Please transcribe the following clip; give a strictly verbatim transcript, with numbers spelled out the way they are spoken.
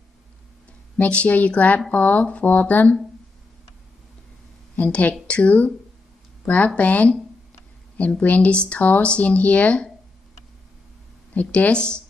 Make sure you grab all four of them and take two black band and bring these toes in here like this.